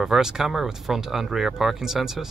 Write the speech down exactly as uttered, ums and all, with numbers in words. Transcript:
Reverse camera with front and rear parking sensors.